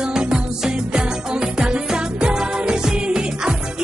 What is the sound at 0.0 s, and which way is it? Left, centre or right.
Music, centre.